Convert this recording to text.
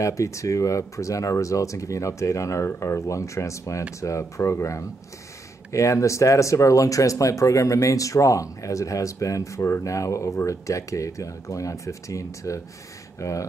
Happy to present our results and give you an update on our lung transplant program. And the status of our lung transplant program remains strong, as it has been for now over a decade, going on 15 to